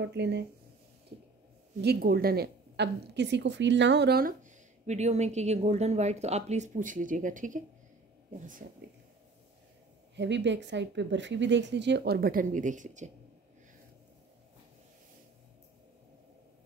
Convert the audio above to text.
लेना है, ठीक है। ये गोल्डन है, अब किसी को फील ना हो रहा हो ना वीडियो में कि ये गोल्डन वाइट, तो आप प्लीज़ पूछ लीजिएगा, ठीक है। यहाँ से आप देख, heavy back side पे बर्फ़ी भी देख लीजिए और बटन भी देख लीजिए।